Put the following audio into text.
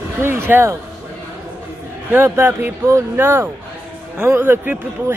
Please help. No bad people, no. I want the good people.